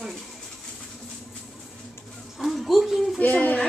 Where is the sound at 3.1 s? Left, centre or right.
Left.